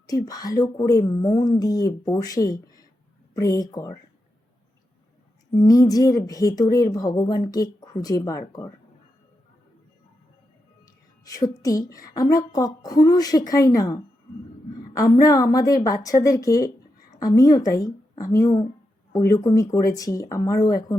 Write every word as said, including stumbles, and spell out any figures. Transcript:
তুই ভালো করে মন দিয়ে বসে প্রে কর, নিজের ভেতরের ভগবানকে খুঁজে বার কর। সত্যি আমরা কখনো শেখাই না আমরা আমাদের বাচ্চাদেরকে। আমিও তাই, আমিও ওই রকমই করেছি, আমারও এখন।